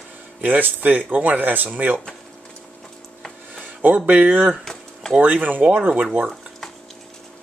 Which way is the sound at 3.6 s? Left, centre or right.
Right.